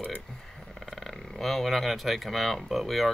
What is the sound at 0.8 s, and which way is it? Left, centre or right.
Speech, centre.